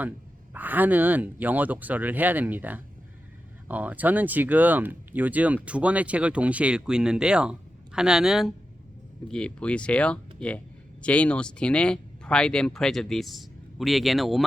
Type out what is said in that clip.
많은 영어 독서를 해야 됩니다. 저는 지금 요즘 두 권의 책을 동시에 읽고 있는데요. 하나는 여기 보이세요? 예, 제인 오스틴의 Pride and Prejudice. 우리에게는